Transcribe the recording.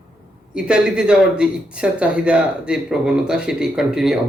ইতালিতে যাওয়ার যে ইচ্ছা, চাহিদা, যে প্রবণতা, সেটি কন্টিনিউ।